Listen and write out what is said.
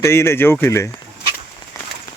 ते इले जेव केले.